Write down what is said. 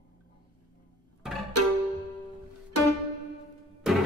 (no speech)